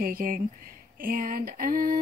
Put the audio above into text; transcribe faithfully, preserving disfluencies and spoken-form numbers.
Taking. And uh,